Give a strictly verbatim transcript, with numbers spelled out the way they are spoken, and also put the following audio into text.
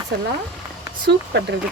எல்லாம் சூப் பண்ணுறதுக்கு.